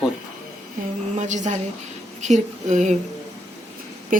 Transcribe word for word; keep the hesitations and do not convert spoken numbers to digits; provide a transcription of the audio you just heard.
माझी झाली खीर.